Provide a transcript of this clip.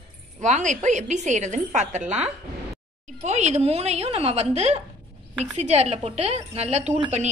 வாங்க இப்போ எப்படி செய்கிறதுன்னு பார்த்துடலாம். இப்போ இது மூணையும் நம்ம வந்து மிக்சி ஜாரில் போட்டு நல்லா தூள் பண்ணி